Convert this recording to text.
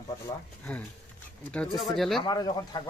পাতলা। হ্যাঁ, এটা হচ্ছে সিরিয়ালের। খামারে যখন থাকবে।